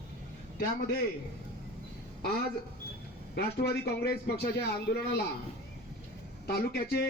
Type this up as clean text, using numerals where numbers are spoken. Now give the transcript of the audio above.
त्यामध्ये आज राष्ट्रवादी काँग्रेस पक्षाच्या आंदोलनाला तालुक्याचे.